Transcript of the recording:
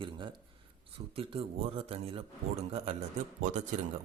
சுற்றிட்டு ஓடுற தண்ணியில் போடுங்க அல்லது புதைச்சிருங்க.